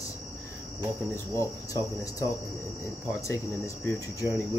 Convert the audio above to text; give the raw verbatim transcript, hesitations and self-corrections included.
Walking this walk, talking this talk, and, and, and partaking in this spiritual journey with.